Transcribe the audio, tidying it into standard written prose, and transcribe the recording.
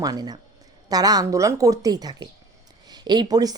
মানে না, তারা আন্দোলন করতেই থাকে। এই পরিস্থিতি।